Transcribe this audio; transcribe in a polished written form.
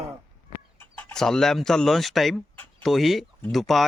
चाललाय आमचा lunch time, तोही दुपार.